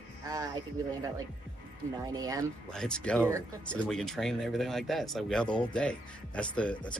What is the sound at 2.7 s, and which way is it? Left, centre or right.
Speech, centre.